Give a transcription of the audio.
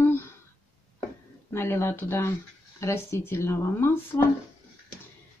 Налила туда растительного масла.